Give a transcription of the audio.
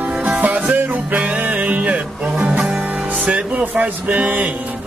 Fazer o bem é bom, ser bom faz bem.